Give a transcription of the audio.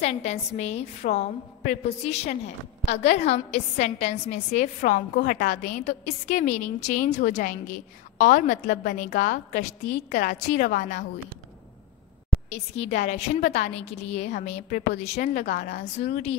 Sentence में from preposition है। अगर हम इस सेंटेंस में से फ्रॉम को हटा दें तो इसके मीनिंग चेंज हो जाएंगे और मतलब बनेगा कश्ती कराची रवाना हुई। इसकी डायरेक्शन बताने के लिए हमें प्रीपोजिशन लगाना ज़रूरी।